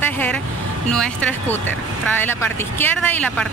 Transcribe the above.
Proteger nuestro scooter. Trae la parte izquierda y la parte